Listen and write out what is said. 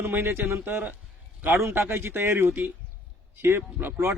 महिन्याच्या नंतर काढून टाकायची तयारी होती. हे प्लॉट.